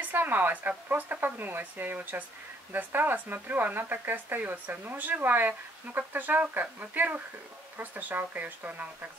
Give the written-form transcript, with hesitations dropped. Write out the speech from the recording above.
Сломалась, а просто погнулась. Я ее вот сейчас достала, смотрю, она так и остается. Ну, живая. Ну, как-то жалко. Во-первых, просто жалко ее, что она вот так.